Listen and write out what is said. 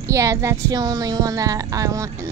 Yeah, that's the only one that I want in